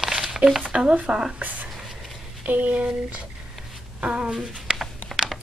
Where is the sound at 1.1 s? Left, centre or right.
Centre.